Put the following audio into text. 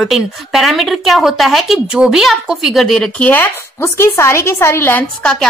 parameter क्या होता है कि जो भी आपको फिगर दे रखी है उसकी सारी की सारी लेंथ्स का क्या